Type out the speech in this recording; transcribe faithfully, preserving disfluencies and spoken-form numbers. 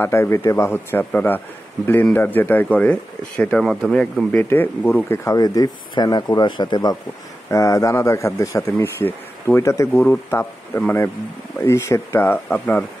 পাটায় বেটে বা হচ্ছে আপনারা ব্লেন্ডার যেটাই করে সেটার মাধ্যমে একদম বেটে গরুকে খাইয়ে দিই ফেনা করার সাথে বা দানাদার খাদ্যের সাথে মিশিয়ে। তো ওইটাতে গরুর তাপ মানে এই শেডটা আপনার।